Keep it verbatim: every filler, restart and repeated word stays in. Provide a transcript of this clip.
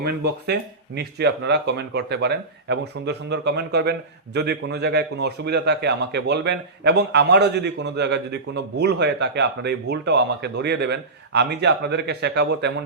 Comment বক্সে নিশ্চয়ই আপনারা কমেন্ট করতে পারেন এবং সুন্দর সুন্দর কমেন্ট করবেন। যদি কোনো জায়গায় কোনো অসুবিধা থাকে আমাকে বলবেন, এবং আমারও যদি কোনো জায়গায় যদি কোনো ভুল হয়ে থাকে আপনারা এই ভুলটাও আমাকে ধরিয়ে দেবেন। আমি যে আপনাদেরকে শেখাবো তেমন।